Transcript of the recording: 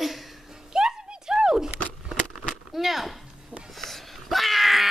You have to be Toad. No.